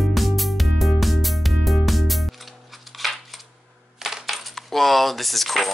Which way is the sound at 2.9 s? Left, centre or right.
Centre.